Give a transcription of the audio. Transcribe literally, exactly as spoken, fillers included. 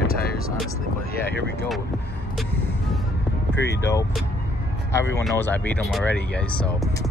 Tires, honestly, but yeah, here we go. Pretty dope. Everyone knows I beat them already, guys, so.